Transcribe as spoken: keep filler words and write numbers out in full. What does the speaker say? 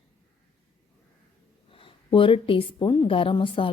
ஒரு டீஸ்பூன் கரம் மசாலா.